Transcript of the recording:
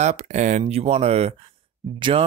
And you want to jump.